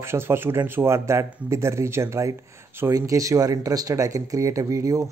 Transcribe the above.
Options for students who are that Bidar region, right? So in case you are interested, I can create a video.